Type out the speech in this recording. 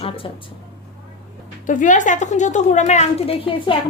আচ্ছা আচ্ছা। তো ভিউয়ার্স, এতক্ষণ যেহেতু হুরামের আংটি দেখিয়েছি, এখন